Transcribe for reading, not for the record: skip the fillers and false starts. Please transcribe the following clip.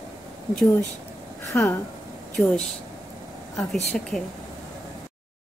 जोश, हाँ जोश आवश्यक है।